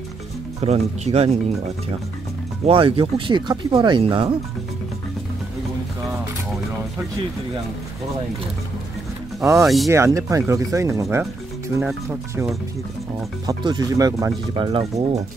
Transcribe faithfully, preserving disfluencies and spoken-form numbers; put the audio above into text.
그런 기관인 것 같아요. 와, 이게 혹시 카피바라 있나? 여기 보니까 어, 이런 설치류들이 그냥 돌아다니는 게 아, 이게 안내판에 그렇게 써 있는 건가요? Do not touch or feed. 어, 밥도 주지 말고 만지지 말라고.